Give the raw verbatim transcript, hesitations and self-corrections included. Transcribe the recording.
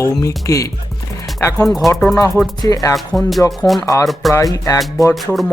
ভৌমিককে। এখন ঘটনা হচ্ছে, এখন যখন আর প্রায় এক বছর।